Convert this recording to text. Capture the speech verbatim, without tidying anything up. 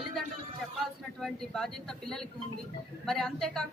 తల్లిదండ్రులకు చెప్పాల్సినటువంటి బాధ్యత పిల్లలకి ఉంది. మరి అంతేకాకుండా.